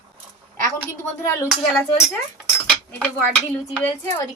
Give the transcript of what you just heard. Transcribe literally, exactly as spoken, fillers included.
এখন কিন্তু বন্ধুরা লুচি বেলা চলছে, এই যে বড়দি লুচি বেলছে, ওদিকে।